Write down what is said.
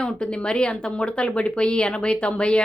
ఉంటుంది. మరీ అంత ముడతలు పడిపోయి 80, 90.